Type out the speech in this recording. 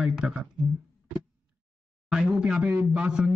तक आती है। I hope यहाँ पे बात समझ।